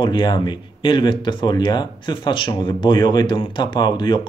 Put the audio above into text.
Solýamy? Elbetde solýa. Siz saçyňyzy boýag ediň, tapawudy ýok.